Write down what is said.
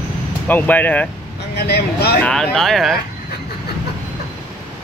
Có một B nữa hả? Anh em mình tới. À, anh tới hả?